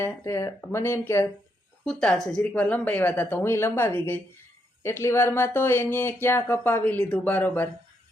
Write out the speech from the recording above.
મને એમ કે સૂતા છે, જરીક વાર લંબાવ્યા હતા તો હું લંબાવી ગઈ. એટલી વારમાં તો એને ક્યાં કપાવી લીધું બારોબાર.